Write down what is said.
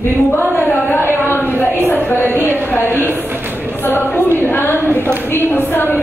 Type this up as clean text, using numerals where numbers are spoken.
بمبادرة رائعة من رئيسة بلدية باريس ستقوم الآن بتقديم وسام.